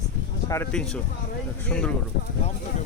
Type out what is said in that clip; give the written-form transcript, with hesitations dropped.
350। সুন্দর গরু।